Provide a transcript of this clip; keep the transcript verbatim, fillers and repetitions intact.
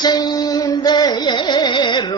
செய்த ஏறும்.